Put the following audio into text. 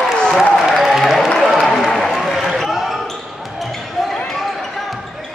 Cy Odom.